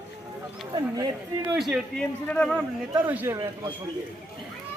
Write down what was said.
নেত্রী রয়েছে, টিএমসির একটা নেতা রয়েছে তোমার সঙ্গে।